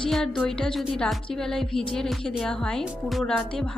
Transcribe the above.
আর দইটা যদি রাত্রিবেলায় ভিজিয়ে রেখে দেওয়া হয়, পুরো রাতে।